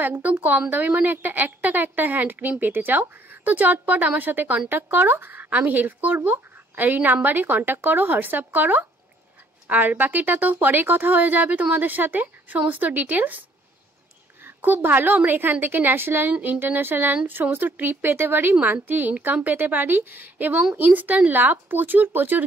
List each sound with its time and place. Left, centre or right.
0.0 s speech: right
14.4 s speech: right